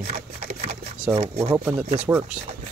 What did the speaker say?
So we're hoping that this works.